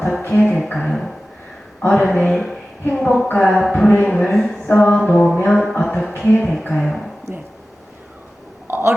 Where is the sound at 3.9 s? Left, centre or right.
Left.